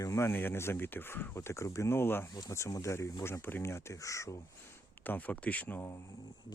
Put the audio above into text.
У мене я не замітив от Рубінола, от на цьому дереві можна порівняти, що там фактично.